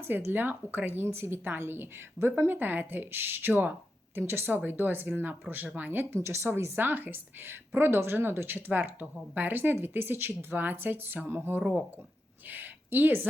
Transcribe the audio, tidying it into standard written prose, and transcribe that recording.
Для українців Італії. Ви пам'ятаєте, що тимчасовий дозвіл на проживання, тимчасовий захист продовжено до 4 березня 2027 року. І за